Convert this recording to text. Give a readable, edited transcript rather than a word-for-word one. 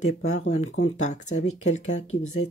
Départ ou un contact avec quelqu'un qui vous est.